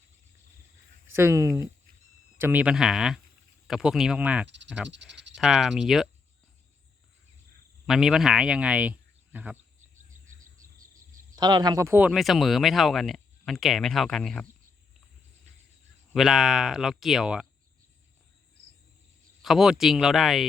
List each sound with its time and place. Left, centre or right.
1.1 s speech: centre
4.4 s speech: right
5.3 s speech: centre
7.9 s speech: centre
11.3 s speech: centre
16.1 s speech: centre
19.4 s speech: centre